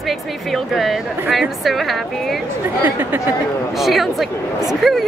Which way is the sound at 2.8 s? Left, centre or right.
Right.